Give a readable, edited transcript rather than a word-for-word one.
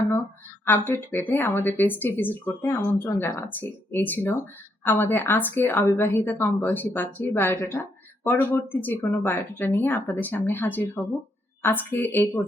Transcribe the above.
Update পেতে আমাদের পেজটি ভিজিট করতে আমন্ত্রণ জানাচ্ছি। এই ছিল আমাদের আজকের অবিবাহিতা কম বয়সী পাত্রীর বায়োডাটা। পরবর্তী যে কোনো বায়োডাটা নিয়ে আপনাদের সামনে হাজির হব। আজকে এই।